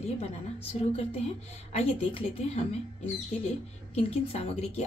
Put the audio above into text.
लिए बनाना शुरू करते हैं। आइए देख लेते हैं हमें इनके लिए किन किन सामग्री की।